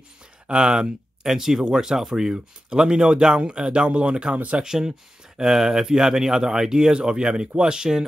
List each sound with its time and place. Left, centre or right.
0.5 s speech: right
1.2 s speech: centre